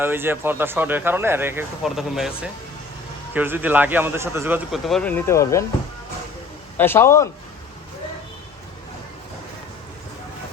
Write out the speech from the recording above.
ওই যে পর্দা শর্টের কারণে রেখে একটু পর্দা কমে গেছে। কেউ যদি লাগে আমাদের সাথে যোগাযোগ করতে পারবেন, নিতে পারবেন। এই শাওন।